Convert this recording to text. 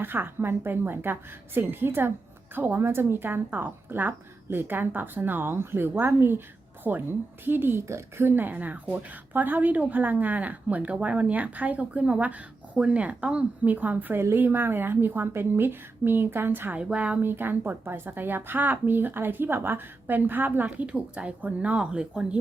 ค่ะ มันเป็นเหมือนกับสิ่งที่จะเขาบอกว่ามันจะมีการตอบรับหรือการตอบสนอง หรือว่ามีผลที่ดีเกิดขึ้นในอนาคต เพราะเท่าที่ดูพลังงานอะเหมือนกับว่าวันนี้ไพ่เขาขึ้นมาว่าคุณเนี่ยต้องมีความ friendly มากเลยนะ มีความเป็นมิตร มีการฉายแวว มีการปลดปล่อยศักยภาพ มีอะไรที่แบบว่าเป็นภาพลักษณ์ที่ถูกใจคนนอก หรือคนที่